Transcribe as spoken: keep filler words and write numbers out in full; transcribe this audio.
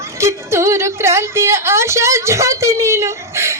ಕಿತ್ತೂರು ಕ್ರಾಂತಿಯ ಆಶಾ ಜ್ಯೋತಿ ನೀನು.